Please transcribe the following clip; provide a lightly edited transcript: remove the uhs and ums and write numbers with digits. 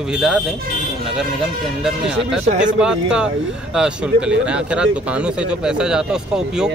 सुविधा दें, नगर निगम के अंदर में आता है तो किस बात का शुल्क ले रहे हैं? आखिर आप दुकानों से जो पैसा जाता है उसका उपयोग।